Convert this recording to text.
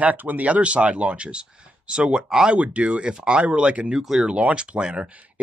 When the other side launches. So what I would do if I were like a nuclear launch planner